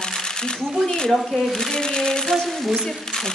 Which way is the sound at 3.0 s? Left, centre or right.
Centre.